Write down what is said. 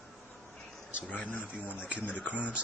So right now, if you want to commit a crime,